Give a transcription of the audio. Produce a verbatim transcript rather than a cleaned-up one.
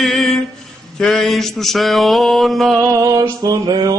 Και εις τους αιώνας των αιώνων.